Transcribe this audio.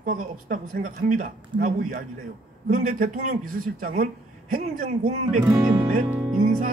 효과가 없다고 생각합니다. 라고 이야기를 해요. 그런데 대통령 비서실장은 행정 공백 때문에 인사